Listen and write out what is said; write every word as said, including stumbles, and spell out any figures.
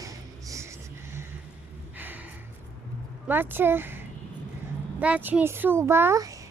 Macie dać mi suba.